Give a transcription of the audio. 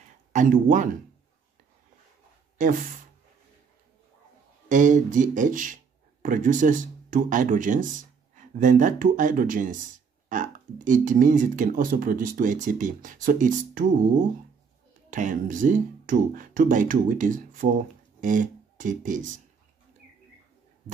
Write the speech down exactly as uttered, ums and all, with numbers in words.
And one F A D H produces two hydrogens, then that two hydrogens, uh, it means it can also produce two A T P. So it's two times two, two by two, which is four A T Ps.